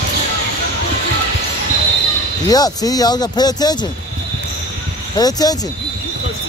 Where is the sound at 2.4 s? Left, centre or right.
Centre.